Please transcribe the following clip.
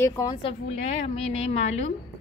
ये कौन सा फूल है हमें नहीं मालूम।